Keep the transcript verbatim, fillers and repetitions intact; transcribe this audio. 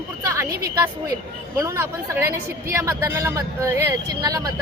आणि विकास होईल म्हणून आपण सगळ्यांनी शिट्टी या मतदानाला मत हे चिन्हाला मतदान.